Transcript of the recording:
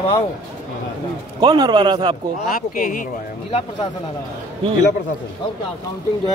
कौन हरवा रहा था आपको? आपके ही जिला प्रशासन हरवा। जिला प्रशासन। और क्या काउंटिंग जो है।